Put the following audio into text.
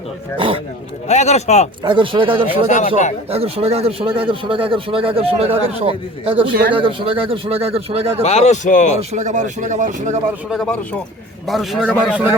1100। 1100 টাকা, 1100 টাকা, 1100, 1100 টাকা, 1100 টাকা, 1100 টাকা, 1100 টাকা, 1100 টাকা, 1100, 1100 টাকা, 1100 টাকা, 1100 টাকা, 1100 টাকা, 1100। 1200। 1200 টাকা, 1200 টাকা, 1200 টাকা, 1200 টাকা, 1200, 1200 টাকা, 1200 টাকা।